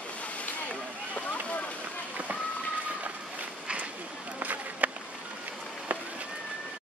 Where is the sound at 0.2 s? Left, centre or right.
Left.